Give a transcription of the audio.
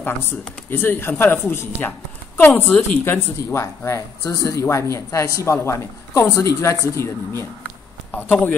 方式，也是很快的复习一下。共质体跟质体外，对不对？这是质体外面，在细胞的外面，共质体就在质体的里面。好，透过。